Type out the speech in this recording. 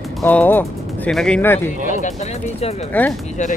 ඔව් සෙනග ඉන්නවා ඉතින්. ඈ?